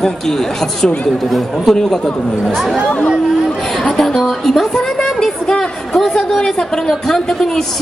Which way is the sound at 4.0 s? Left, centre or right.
Centre.